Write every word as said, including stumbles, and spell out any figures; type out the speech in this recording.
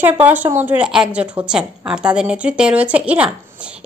পররাষ্ট্রমন্ত্রীরা একজোট হচ্ছেন, আর তাদের নেতৃত্বে রয়েছে ইরান।